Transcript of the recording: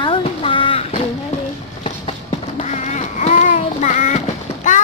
Bà. Ừ, hát đi. Bà ơi bà.